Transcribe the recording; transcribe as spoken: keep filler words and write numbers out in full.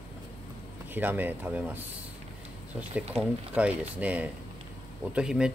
ヒラメ食べます。そして今回ですね、乙姫。